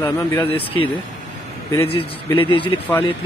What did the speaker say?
Rağmen biraz eskiydi. Belediyecilik faaliyetleri.